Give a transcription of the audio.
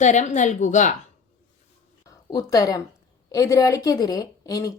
ഉത്തരം നൽകുക. ഉത്തരം: എതിരാളിക്കെതിരെ എനിക്ക്.